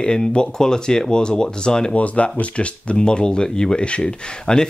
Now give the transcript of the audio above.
In what quality it was or what design it was. That was just the model that you were issued. And if